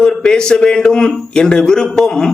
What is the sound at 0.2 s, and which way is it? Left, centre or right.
A man's voice, centre.